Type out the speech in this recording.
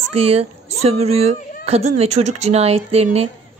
Baskıyı, sömürüyü, kadın ve çocuk cinayetlerini,